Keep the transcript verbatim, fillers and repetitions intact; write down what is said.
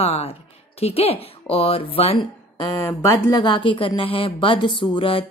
ठीक है। और वन बद लगा के करना है, बदसूरत।